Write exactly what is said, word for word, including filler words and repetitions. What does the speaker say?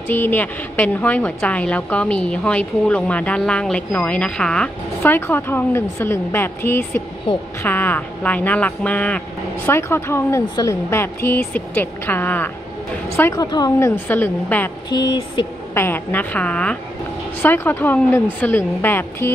จี้เนี่ยเป็นห้อยหัวใจแล้วก็มีห้อยผู้ลงมาด้านล่างเล็กน้อยนะคะสร้อยคอทองหนึ่งสลึงแบบที่สิบหกค่ะลายน่ารักมากสร้อยคอทองหนึ่งสลึงแบบที่สิบเจ็ดค่ะ สร้อยคอทองหนึ่งสลึงแบบที่สิบแปดนะคะ สร้อยคอทองหนึ่งสลึงแบบที่